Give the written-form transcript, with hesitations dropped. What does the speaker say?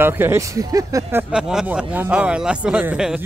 Okay. One more, one more. All right, last one. Yeah,